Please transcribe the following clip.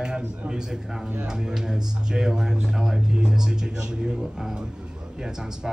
I have music on the internet. It's JONLIPSHAW. Yeah, it's on Spotify.